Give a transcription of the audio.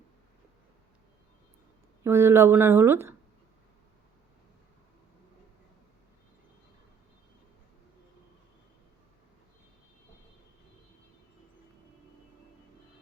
এর মধ্যে লবণ আর হলুদ।